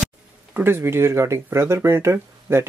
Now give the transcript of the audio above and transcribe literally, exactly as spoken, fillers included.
Today's video is regarding Brother printer, that